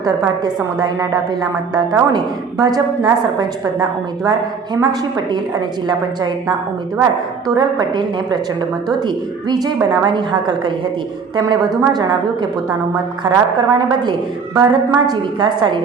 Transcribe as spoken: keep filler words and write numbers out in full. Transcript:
ઉત્તર ભારતીય સમુદાયના ડાભેલા મતદાતાઓને ભાજપના સરપંચ પદના ઉમેદવાર હેમાક્ષી પટેલ અને જિલ્લા પંચાયતના ઉમેદવાર તોરલ પટેલને પ્રચંડ મતોથી વિજય બનાવવાની હાકલ કરી હતી. તેમણે વધુમાં જણાવ્યું કે પોતાનો મત ખરાબ કરવાને બદલે ભારતમાં જે વિકાસ ચાલી